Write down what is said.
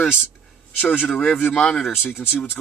Shows you the rear view monitor so you can see what's